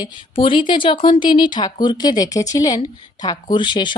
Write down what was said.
পুরীতে যখন তিনি ঠাকুরকে দেখেছিলেন, ঠাকুর সে।